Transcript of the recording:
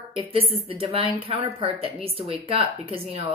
If this is the divine counterpart that needs to wake up, because, you know,